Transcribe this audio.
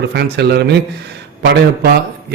Fans எல்லாருமே படையப்பா.